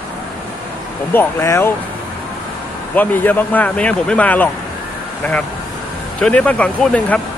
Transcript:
ผมบอกแล้ว ว่ามีเยอะมากๆไม่งั้นผมไม่มาหรอก นะครับ ช่วงนี้พักก่อนครู่หนึ่งครับ